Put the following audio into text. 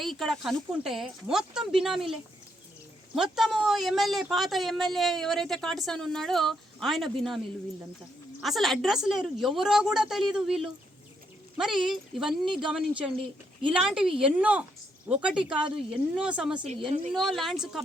ఇక్కడ కనుక్కుంటే మొత్తం బినామీలే. మొత్తము ఎమ్మెల్యే, పాత ఎమ్మెల్యే ఎవరైతే కాటసాని ఉన్నాడో ఆయన బినామీలు వీళ్ళంతా. అసలు అడ్రస్ లేరు, ఎవరో కూడా తెలియదు వీళ్ళు. మరి ఇవన్నీ గమనించండి. ఇలాంటివి ఎన్నో, ఒకటి కాదు ఎన్నో సమస్యలు, ఎన్నో ల్యాండ్స్.